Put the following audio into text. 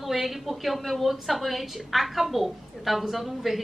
Ele porque o meu outro sabonete acabou. Eu tava usando um verde.